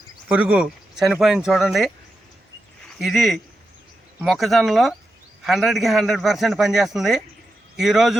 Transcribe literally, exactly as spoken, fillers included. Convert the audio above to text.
పురుగు చనిపోయింది చూడండి. ఇది మొక్కజొన్నలో హండ్రెడ్కి హండ్రెడ్ పర్సెంట్ పనిచేస్తుంది ఈరోజు.